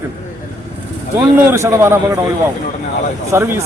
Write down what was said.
90% അപകടം ഒഴിവാകും. സർവീസ്.